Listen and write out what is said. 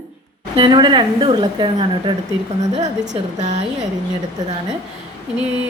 ഞാനിവിടെ 2 ഉരുളക്കിഴങ്ങാണ് കേട്ടോ എടുത്തിരിക്കുന്നത്. അത് ചെറുതായി അരിഞ്ഞെടുത്തതാണ്. ഇനി